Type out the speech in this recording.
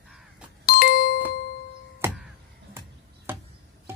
(no speech)